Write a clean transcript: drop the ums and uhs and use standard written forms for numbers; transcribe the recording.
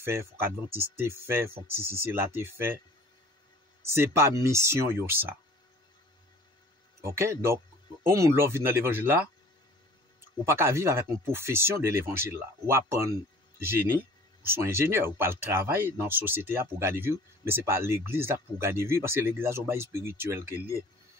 Fè, fòk advantis te fè, fòk sesi sela te fè. Se pa misyon yo sa. Ok, donk, yon moun lè w vin nan levanjil la, ou pa ka viv avèk yon pwofesyon de levanjil la. Ou aprann jeni, ou se yon enjenyè, ou pral travay nan sosyete a pou gade vi w, men se pa legliz la pou gade vi w, paske legliz la se yon bagay espirityèl ke l ye.